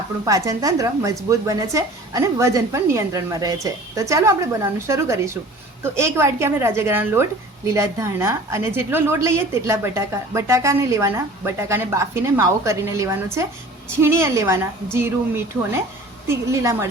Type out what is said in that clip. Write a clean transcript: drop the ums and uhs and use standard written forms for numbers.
આપણું પાચન તંત્ર મજબૂત બને છે અને વજન પણ નિયંત્રણમાં રહે છે. તો ચાલો આપણે બનાવવાનું શરૂ કરીશું. તો એક વાટકી આપણે રાજગરાનો લોટ, લીલા ધાણા અને જેટલો લોટ લઈએ તેટલા બટાકાને લેવાના. બટાકાને બાફીને માવો કરીને લેવાનો છે, છીણીને લેવાના, જીરું, મીઠું અને લીલા મરચાં.